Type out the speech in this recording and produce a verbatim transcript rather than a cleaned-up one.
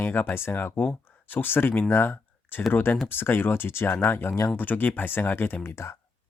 장애가 발생하고 속쓰림이나 제대로 된 흡수가 이루어지지 않아 영양 부족이 발생하게 됩니다.